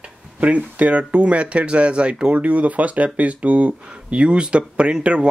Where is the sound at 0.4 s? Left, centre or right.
Right.